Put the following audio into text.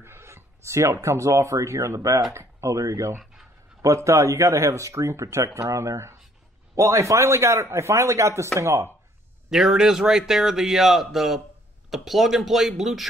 See how it comes off right here in the back. Oh, there you go. But you got to have a screen protector on there. Well, I finally got it. I finally got this thing off. There it is right there. The plug and play BlueCharger.